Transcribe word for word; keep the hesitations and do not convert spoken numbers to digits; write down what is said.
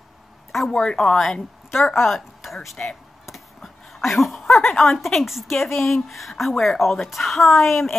I wore it on thir- uh, Thursday. I wore it on Thanksgiving. I wear it all the time.